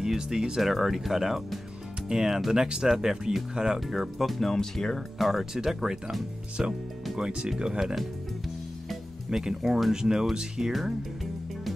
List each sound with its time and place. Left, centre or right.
0.0 s speech: centre
0.6 s speech: centre
3.8 s speech: centre
5.3 s speech: centre
7.8 s speech: centre
9.4 s speech: centre